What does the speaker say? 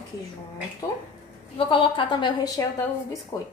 Aqui junto. Vou colocar também o recheio do biscoito.